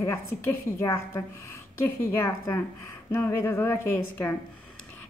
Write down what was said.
Ragazzi, che figata, che figata, non vedo l'ora che esca.